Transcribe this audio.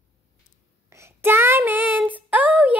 Diamonds! Oh,